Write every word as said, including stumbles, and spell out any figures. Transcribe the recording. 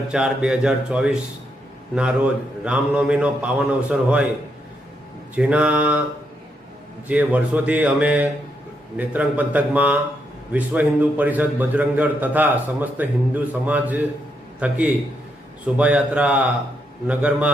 ચાર બે હજાર ચોવીસના રોજ રામનવમીનો પાવન અવસર હોય, જેના જે વર્ષોથી અમે નેત્રંગ પંથકમાં વિશ્વ હિન્દુ પરિષદ, બજરંગ દળ તથા સમસ્ત હિન્દુ સમાજ થકી શોભાયાત્રા નગરમાં.